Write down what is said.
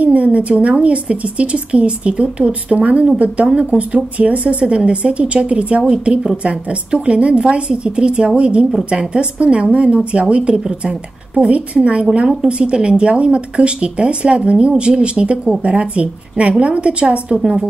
На Националния статистически институт от стоманено-бетонна конструкция са 74,3%, с тухлена 23,1%, с панелна 1,3%. По вид най-голям относителен дял имат къщите, следвани от жилищните кооперации. Най-голямата част от